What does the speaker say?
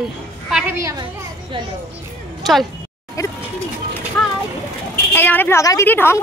পাঠাবি আমার। চল। এই আমাদের ব্লগার দিদি ঢং।